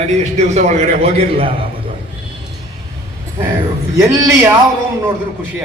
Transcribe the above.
ನಾನು ಎಷ್ಟು ದಿವಸ ಒಳಗಡೆ ಹೋಗಿರಲಿಲ್ಲ ಮದುವೆ. ಎಲ್ಲಿ ಯಾವ ರೂಮ್ ನೋಡಿದ್ರು ಖುಷಿ.